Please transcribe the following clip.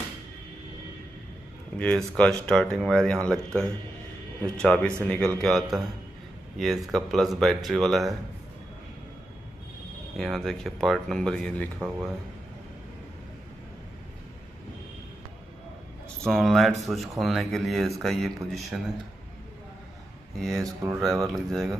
ये इसका starting wire यहाँ लगता है जो चाबी से निकल के आता है। ये इसका प्लस बैटरी वाला है। यहाँ देखिए पार्ट नंबर ये लिखा हुआ है। सोलनाइट स्विच खोलने के लिए इसका ये पोजीशन है। ये स्क्रू ड्राइवर लग जाएगा।